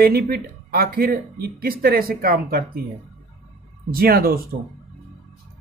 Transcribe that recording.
Benefit आखिर ये किस तरह से काम करती है। जी हाँ दोस्तों।